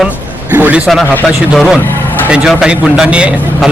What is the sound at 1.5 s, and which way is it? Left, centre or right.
A man's voice, centre.